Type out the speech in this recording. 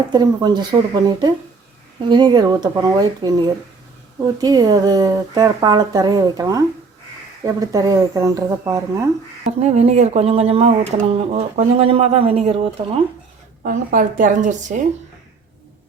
திரும்ப கொஞ்சம் சூடு பண்ணிவிட்டு வினிகர் ஊற்ற போகிறோம். ஒயிட் வினிகர் ஊற்றி அது பாலை திரைய வைக்கலாம். எப்படி திரைய வைக்கிறேன்றதை பாருங்கள். பாருங்கள், வினிகர் கொஞ்சம் கொஞ்சமாக ஊற்றணுங்க. கொஞ்சம் கொஞ்சமாக தான் வினிகர் ஊற்றணும். பாருங்கள், பால் திரைஞ்சிருச்சு.